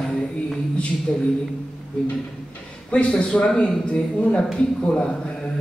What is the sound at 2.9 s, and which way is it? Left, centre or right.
Speech, left.